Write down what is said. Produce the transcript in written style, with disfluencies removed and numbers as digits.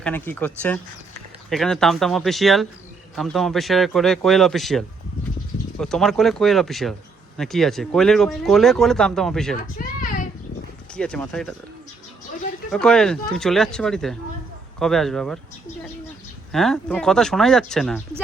এখানে কি করছে? এখানে তামতাম অফিসিয়াল, তামতাম অফিসিয়াল করে কোয়েল অফিসিয়াল। ও তোমার কোলে কোয়েল অফিসিয়াল না কি আছে? কোয়েলের কোলে কোলে তামতাম অফিসিয়াল। কি আছে মাথায় এটা? ও কোয়েল, তুমি চলে যাচ্ছ বাড়িতে? কবে আসবে আবার? হ্যাঁ, তোমার কথা শোনাই যাচ্ছে না।